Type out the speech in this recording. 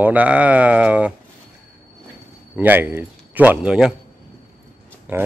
Nó đã nhảy chuẩn rồi nhá. Đấy.